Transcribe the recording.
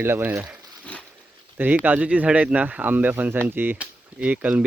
पण आहे. तर ही काजूची झाडं आहेत ना, आंब्या फणसांची, ही कलंबी.